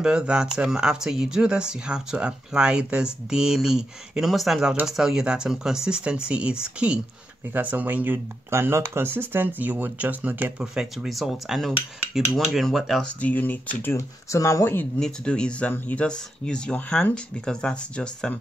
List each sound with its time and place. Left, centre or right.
0.0 s speech: centre
7.5 s speech: right
8.5 s speech: right
10.6 s dishes: centre
13.2 s speech: left
13.9 s speech: left
15.0 s speech: centre